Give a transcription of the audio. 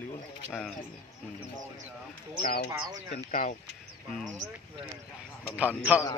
Cao, trên cao. Ừ. Thợ.